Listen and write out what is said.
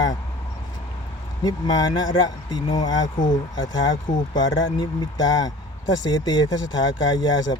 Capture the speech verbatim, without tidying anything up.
นิมมานรติโนอาคูอัฏฐาคูปรนิมิตาทเสเตทัสถากายาส